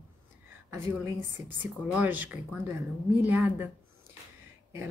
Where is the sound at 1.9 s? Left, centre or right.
Centre.